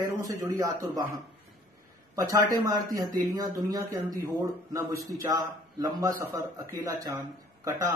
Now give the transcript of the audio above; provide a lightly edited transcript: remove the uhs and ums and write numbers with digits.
पैरों से जुड़ी आतुर बाहां, पछाटे मारती हथेलियां, दुनिया की अंधी होड़, न बुझती चाह, लंबा सफर, अकेला चांद, कटा।